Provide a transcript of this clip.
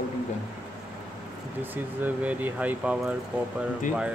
This is a very high power copper wire.